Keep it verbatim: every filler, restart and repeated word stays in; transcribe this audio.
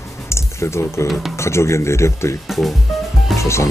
그래도 그 가족의 내력도 있고 조상.